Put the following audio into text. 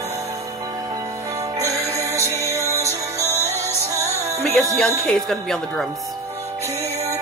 Let me guess, Young K is gonna be on the drums.